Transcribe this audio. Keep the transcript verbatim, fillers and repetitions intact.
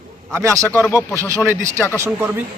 আমি আশা করব প্রশাসনের দৃষ্টি আকর্ষণ করবি।